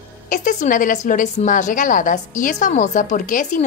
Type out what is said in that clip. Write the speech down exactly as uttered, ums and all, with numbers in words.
Esta es una de las flores más regaladas y es famosa porque es sinónimo